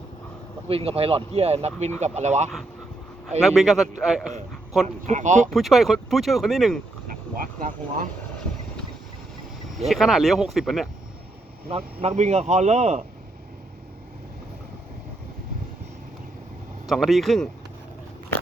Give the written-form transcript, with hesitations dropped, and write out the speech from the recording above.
นักบินกับ pilot เฮียนักบินกับอะไรวะไอ้ นักบินกับคนผู้ช่วยคนที่หนึ่ง หนักหัว นักหัว ที่ขนาดเลี้ยว60อันเนี่ย นักบินกับ caller 2 นาทีครึ่ง